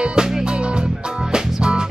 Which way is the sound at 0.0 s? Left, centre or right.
Right.